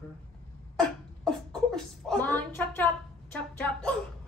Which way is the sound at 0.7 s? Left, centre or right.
Centre.